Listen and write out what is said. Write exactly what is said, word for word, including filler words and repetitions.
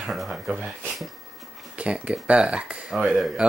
I don't know how to go back. Can't get back. Oh wait, there we go.